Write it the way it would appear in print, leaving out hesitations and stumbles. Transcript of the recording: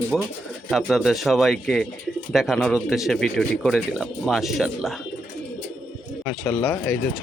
আপনাদের সবাইকে দেখানোর উদ্দেশ্যে ভিডিওটি করে দিলাম। মাশাআল্লাহ মাশাআল্লাহ। এই যে।